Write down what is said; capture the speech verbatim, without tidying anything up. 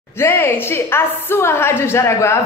Gente, a sua Rádio Jaraguá.